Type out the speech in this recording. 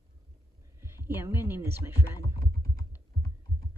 Yeah, I'm gonna name this my friend.